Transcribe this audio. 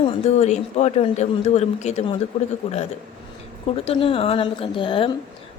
வந்து ஒரு இம்பார்ட்டண்ட்டு வந்து ஒரு முக்கியத்துவம் வந்து கொடுக்கக்கூடாது. கொடுத்தோன்னா நமக்கு அந்த.